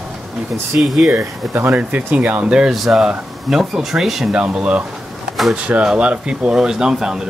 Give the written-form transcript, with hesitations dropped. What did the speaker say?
You can see here at the 115 gallon, there's no filtration down below, which a lot of people are always dumbfounded.